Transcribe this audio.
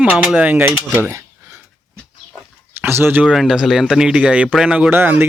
మామూలుగా ఇంకా అయిపోతుంది. సో చూడండి అసలు ఎంత నీట్గా ఎప్పుడైనా కూడా. అందుకే.